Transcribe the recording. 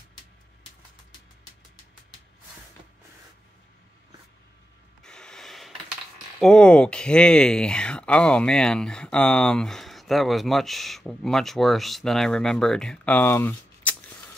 Okay. Oh man. That was much, much worse than I remembered.